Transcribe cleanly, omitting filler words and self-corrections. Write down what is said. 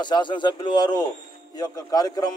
శాసనసభ్యులు వారు ఈ యొక్క కార్యక్రమం.